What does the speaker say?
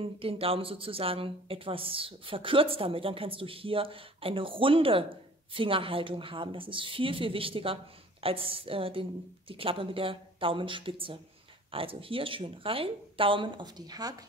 Den Daumen sozusagen etwas verkürzt damit. Dann kannst du hier eine runde Fingerhaltung haben. Das ist viel, viel wichtiger als die Klappe mit der Daumenspitze. Also hier schön rein, Daumen auf die